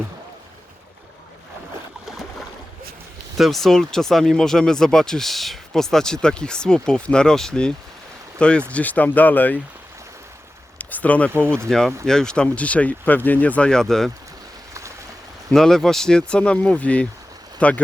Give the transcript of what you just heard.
Tę sól czasami możemy zobaczyć w postaci takich słupów narośli. To jest gdzieś tam dalej, w stronę południa. Ja już tam dzisiaj pewnie nie zajadę. No ale właśnie co nam mówi ta